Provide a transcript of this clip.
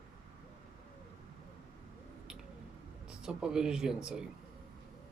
Co powiedzieć więcej?